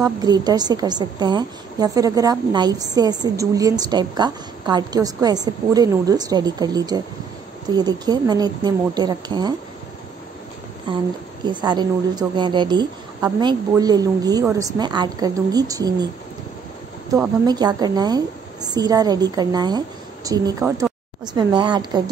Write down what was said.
आप ग्रेटर से कर सकते हैं या फिर अगर आप नाइफ से ऐसे जूलियंस टाइप का काट के उसको ऐसे पूरे नूडल्स रेडी कर लीजिए। तो ये देखिए मैंने इतने मोटे रखे हैं एंड ये सारे नूडल्स हो गए हैं रेडी। अब मैं एक बोल ले लूँगी और उसमें ऐड कर दूँगी चीनी। तो अब हमें क्या करना है, सीरा रेडी करना है चीनी का, और थोड़ा उसमें मैं ऐड कर